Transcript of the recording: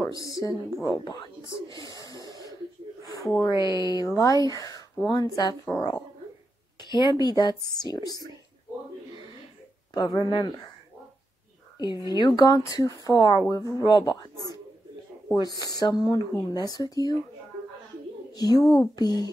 And robots for a life once and for all. Can't be that seriously. But remember, if you gone too far with robots or someone who mess with you, you will be.